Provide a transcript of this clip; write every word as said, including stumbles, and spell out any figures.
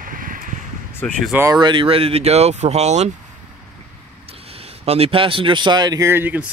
So she's already ready to go for hauling. On the passenger side here, you can see.